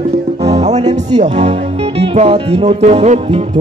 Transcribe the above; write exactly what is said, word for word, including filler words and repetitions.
And when them see you, the party no turn up into.